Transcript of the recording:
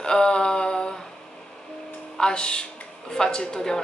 Aș face totdeauna.